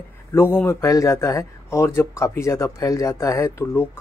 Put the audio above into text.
लोगों में फैल जाता है और जब काफ़ी ज़्यादा फैल जाता है तो लोग।